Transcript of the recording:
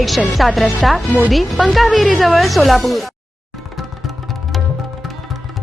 सात रस्ता, मोदी पंकाविहिरीजवळ, सोलापूर.